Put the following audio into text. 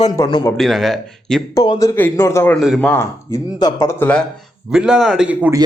பண்ணும் அப்படின்னாங்க. இப்போ வந்திருக்க இன்னொரு தகவல் என்ன தெரியுமா? இந்த படத்தில் வில்லனாக நடிக்கக்கூடிய